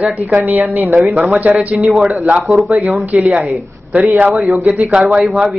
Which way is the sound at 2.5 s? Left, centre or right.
Centre.